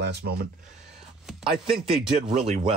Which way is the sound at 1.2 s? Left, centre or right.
Centre.